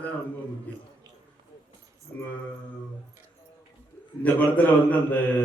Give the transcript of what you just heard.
தான் ரொம்ப முக்கியம். நம்ம இந்த படத்தில் வந்து அந்த.